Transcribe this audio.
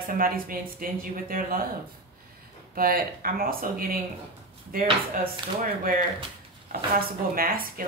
Somebody's being stingy with their love. But I'm also getting, there's a story where a possible masculine.